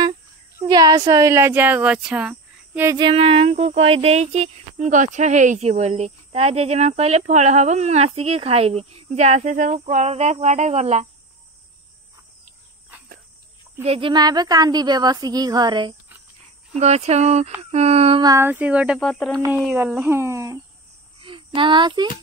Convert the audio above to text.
ଯା ସଇଲା ଯା ଗଛ। ଜେଜେମାଙ୍କୁ କହିଦେଇଛି ଗଛ ହେଇଛି ବୋଲି। ତା ଜେଜେମା କହିଲେ ଫଳ ହବ, ମୁଁ ଆସିକି ଖାଇବି। ଯା ସେ ସବୁ କଳରା କୁଆଡ଼େ ଗଲା। ଜେଜେମା ଏବେ କାନ୍ଦିବେ ବସିକି ଘରେ। ଗଛ ମାଉସୀ ଗୋଟେ ପତ୍ର ନେଇଗଲେ ନା ମାଉସୀ?